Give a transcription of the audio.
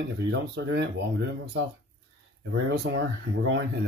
If you don't start doing it, well, I'm doing it myself. If we're gonna go somewhere, we're going, and